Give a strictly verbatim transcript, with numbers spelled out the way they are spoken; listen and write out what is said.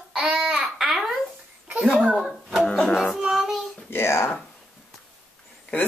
Uh, I want. Could No. you open this, Mommy? Yeah. 'Cause